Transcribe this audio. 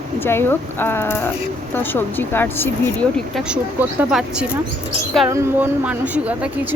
যাই হোক, তো সবজি কাটছি, ভিডিও ঠিকঠাক শ্যুট করতে পারছি না, কারণ মন মানসিকতা কিছু।